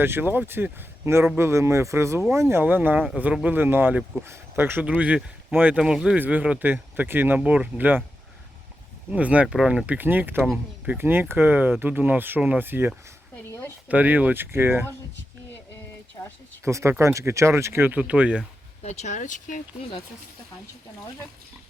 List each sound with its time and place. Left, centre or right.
0.0 s speech: right
2.6 s speech: right
5.8 s speech: centre
6.1 s speech: right
7.3 s speech: centre
9.1 s speech: centre
10.0 s speech: right
13.5 s a sound: left
13.8 s speech: right
14.5 s speech: right
16.6 s speech: right
17.9 s speech: centre